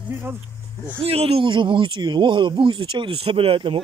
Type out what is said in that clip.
Нигъа дугу жо бугичӀи, вагьала бугичӀи чӀегдис хебелатла.